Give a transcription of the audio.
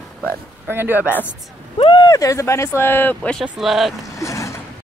But we're gonna do our best. Woo! There's a bunny slope. Wish us luck.